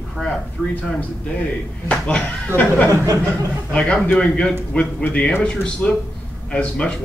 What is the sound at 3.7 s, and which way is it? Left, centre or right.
Speech, centre.